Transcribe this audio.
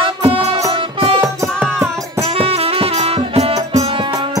মন তোমার।